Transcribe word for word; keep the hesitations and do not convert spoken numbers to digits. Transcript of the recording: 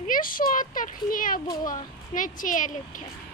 Решеток не было на телеке.